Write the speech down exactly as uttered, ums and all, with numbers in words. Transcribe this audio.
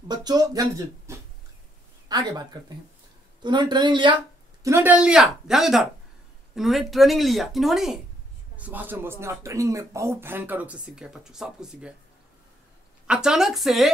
बच्चों ध्यान दीजिए, आगे बात करते हैं। तो उन्होंने ट्रेनिंग लिया, किन्होंने ट्रेनिंग लिया? ध्यान इधर, इन्होंने ट्रेनिंग लिया, किन्होंने? सुभाष चंद्र बोस ने। और ट्रेनिंग में बहुत भयंकर रूप से सीख गए बच्चों, सब कुछ सीख गए। अचानक से।